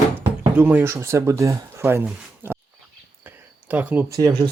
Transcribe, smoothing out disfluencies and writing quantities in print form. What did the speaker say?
Думаю, що все буде файно. Так, хлопці, я вже.